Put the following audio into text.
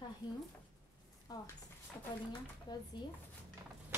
Carrinho, ó, sacolinha vazia.